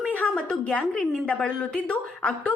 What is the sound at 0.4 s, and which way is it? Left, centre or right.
A woman's voice, left.